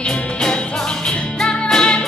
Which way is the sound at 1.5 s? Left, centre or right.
Centre.